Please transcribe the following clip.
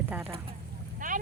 Tara.